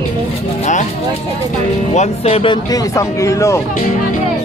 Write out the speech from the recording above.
Ha? 170 isang kilo.